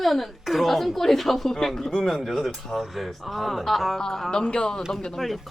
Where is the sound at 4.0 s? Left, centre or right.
Left.